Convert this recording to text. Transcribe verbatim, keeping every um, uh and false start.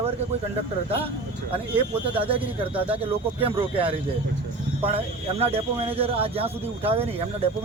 કે કોઈ કંડક્ટર હતા અને એ પોતે દાદાગીરી કરતા હતા કે લોકો કેમ રોકે આ રીતે. પણ એમના ડેપો મેનેજર આ જ્યાં સુધી ઉઠાવે નહીં, એમના ડેપો.